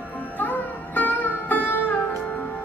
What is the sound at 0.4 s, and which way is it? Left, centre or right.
Music, left.